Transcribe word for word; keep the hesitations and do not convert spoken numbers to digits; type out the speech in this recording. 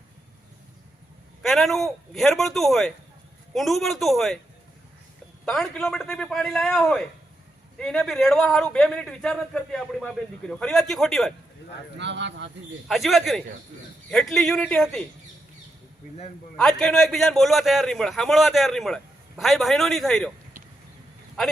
કઈનાનું ઘેર બળતું હોય, કુંડું બળતું હોય, ત્રણ કિલોમીટરથી બી પાણી લાયા હોય, એને બી રેડવા હારું બે મિનિટ વિચાર નથી કરતી આપણી મા બેન દીકરીઓ. ખરી વાત કે ખોટી વાત? સાચી વાત કરી? એટલી યુનિટી હતી. આજ કઈનો એકબીજાને બોલવા તૈયાર નહીં મળે, સાંભળવા તૈયાર નહીં મળે, ભાઈ ભાઈનો નહીં થઈ રહ્યો. અને.